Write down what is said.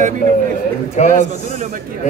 الكاس.